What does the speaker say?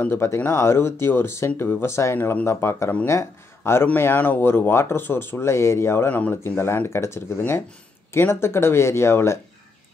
வந்து பார்த்திங்கன்னா 61 சென்ட் விவசாய நிலம் தான் பார்க்குறோமுங்க. அருமையான ஒரு வாட்டர் சோர்ஸ் உள்ள ஏரியாவில் நம்மளுக்கு இந்த லேண்ட் கிடச்சிருக்குதுங்க. கிணத்துக்கடவு ஏரியாவில்.